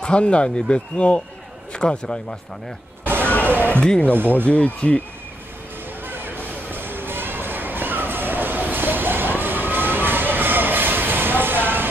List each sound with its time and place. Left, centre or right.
0.0 s a man's voice: left
3.4 s speech: right
3.8 s speech: centre
4.5 s speech: left
6.0 s a sound: right